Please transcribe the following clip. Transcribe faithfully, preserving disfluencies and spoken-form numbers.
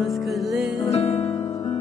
Could live.